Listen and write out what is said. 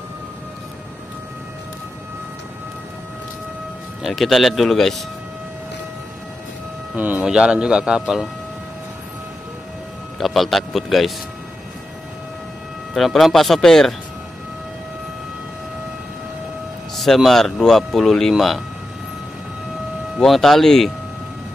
Ya, kita lihat dulu guys. Mau jalan juga kapal. Kapal takbut guys. Pelan-pelan Pak Sopir. Semar 25. Buang tali.